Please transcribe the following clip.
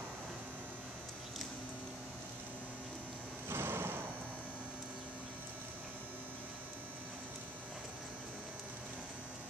(no speech)